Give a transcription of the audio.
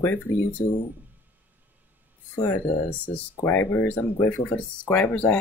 Grateful to YouTube for the subscribers. I'm grateful for the subscribers I